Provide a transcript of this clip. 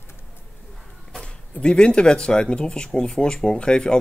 Wie wint de wedstrijd met hoeveel seconden voorsprong, geef je